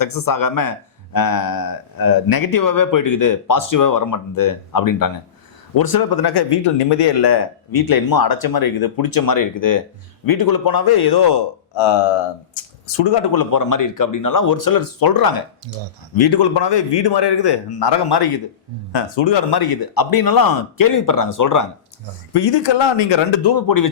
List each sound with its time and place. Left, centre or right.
0.0 s a man's voice: left
13.1 s a man's voice: left
22.3 s speech: left
23.6 s speech: left